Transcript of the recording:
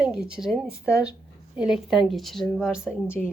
Geçirin, ister elekten geçirin, varsa ince.